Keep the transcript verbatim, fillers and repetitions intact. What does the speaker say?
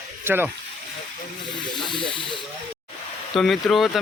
ચલો તો મિત્રો.